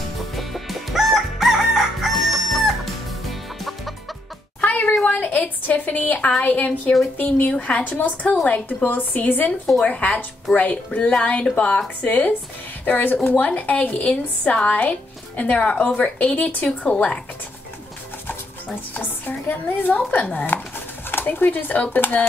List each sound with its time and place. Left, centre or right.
0.4 s crowing: centre
4.6 s a sound: left
5.9 s a woman's voice: left
18.9 s a woman's voice: left